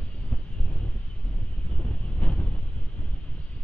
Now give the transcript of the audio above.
(no speech)